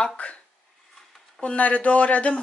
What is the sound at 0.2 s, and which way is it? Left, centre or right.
Speech, left.